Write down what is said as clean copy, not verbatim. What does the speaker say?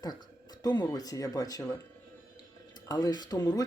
Так, в тому році я бачила. Але ж в тому році.